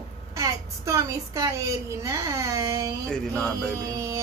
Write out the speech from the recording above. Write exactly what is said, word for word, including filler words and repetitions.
At Stormy Sky eighty-nine. eighty-nine, baby.